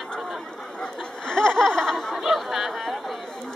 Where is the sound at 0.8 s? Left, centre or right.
Centre.